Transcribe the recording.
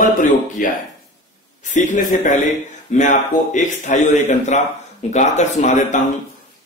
प्रयोग किया है। सीखने से पहले मैं आपको एक स्थायी और एक अंतरा गाकर सुना देता हूं।